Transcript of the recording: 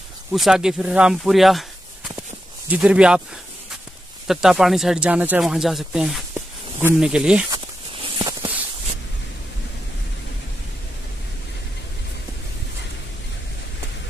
उससे आगे फिर रामपुर या जिधर भी आप तत्तापानी साइड जाना चाहे वहाँ जा सकते हैं घूमने के लिए।